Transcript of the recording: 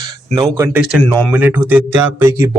9 contestant nominate होते, त्यापैकी.